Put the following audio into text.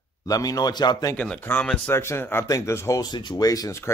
Let me know what y'all think in the comment section. I think this whole situation is crazy.